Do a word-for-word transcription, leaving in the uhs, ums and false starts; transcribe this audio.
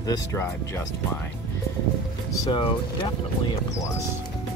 This drive just fine. So definitely a plus.